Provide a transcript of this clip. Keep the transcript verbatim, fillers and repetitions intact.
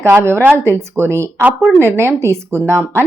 వివరాలు తెలుసుకొని అప్పుడు నిర్ణయం తీసుకుందాం అని.